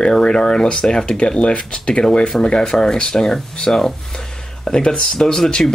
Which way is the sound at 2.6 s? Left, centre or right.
Centre.